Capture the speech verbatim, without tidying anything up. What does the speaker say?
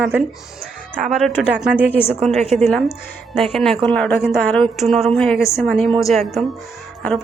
তা আবার একটু ঢাকনা দিয়ে কিছুক্ষণ রেখে দিলাম। দেখেন এখন লাউটা কিন্তু আরও একটু নরম হয়ে গেছে, মানে মজে একদম আরও।